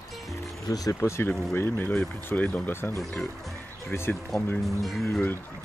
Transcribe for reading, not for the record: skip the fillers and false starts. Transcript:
Je sais pas si vous voyez, mais là il n'y a plus de soleil dans le bassin, donc je vais essayer de prendre une vue.